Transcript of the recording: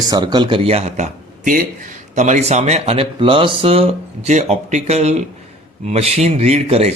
Circle કર્યા હતા તે તમારી સામે અને પ્લસ જે optical machine read કરે.